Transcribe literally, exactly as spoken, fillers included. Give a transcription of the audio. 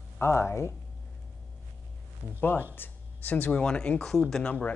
I, but since we want to include the number at